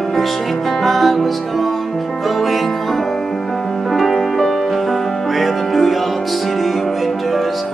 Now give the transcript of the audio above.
Wishing I was gone, going home, where the New York City winters.